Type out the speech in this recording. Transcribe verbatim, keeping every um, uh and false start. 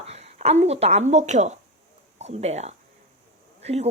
아무것도 안 먹혀. 건배야. 그리고.